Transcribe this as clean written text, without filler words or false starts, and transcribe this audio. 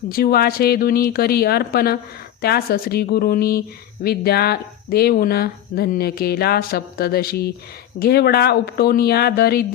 जिव्हा छेदुनी करी अर्पण, त्यास श्रीगुरूंनी विद्या देऊन धन्य केला सप्तदशी. घेवडा उपटोनिया.